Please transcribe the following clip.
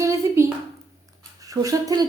Recipe সর্ষের তেলে।